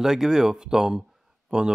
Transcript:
Lägger vi upp dem på en.